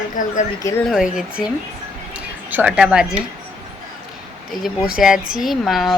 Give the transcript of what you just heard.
হালকা হালকা বিকেল হয়ে গেছে, 6টা বাজে। তো এই যে বসে আছি, মা।